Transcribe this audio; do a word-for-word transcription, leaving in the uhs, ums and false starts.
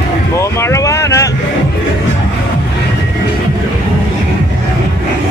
More marijuana.